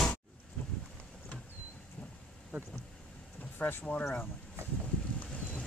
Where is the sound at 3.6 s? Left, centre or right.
Left.